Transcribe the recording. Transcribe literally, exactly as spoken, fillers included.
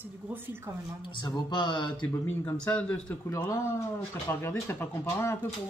C'est du gros fil quand même. Hein, donc. Ça vaut pas tes bobines comme ça, de cette couleur-là? T'as pas regardé, t'as pas comparé un peu pour